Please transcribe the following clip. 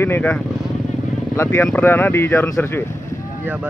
Ini kah latihan perdana di Djarum Circuit? Iya.